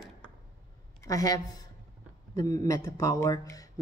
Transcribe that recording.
I have the MetaPWR.